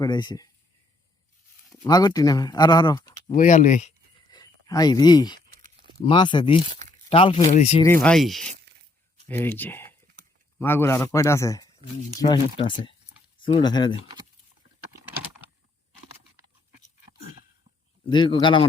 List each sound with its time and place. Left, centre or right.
0.0 s speech: centre
1.7 s speech: centre
5.5 s a sound: centre
6.1 s speech: centre
18.1 s speech: centre